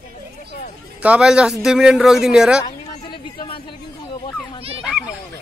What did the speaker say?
तपाईँले जस्तो 2 मिनट रोकिदिने हो र।